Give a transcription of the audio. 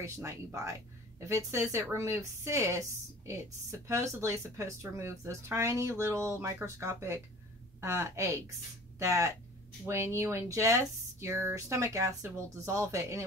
That you buy. If it says it removes cysts, it's supposedly supposed to remove those tiny little microscopic eggs that when you ingest, your stomach acid will dissolve it and it